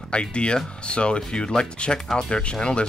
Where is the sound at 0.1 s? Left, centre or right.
Left.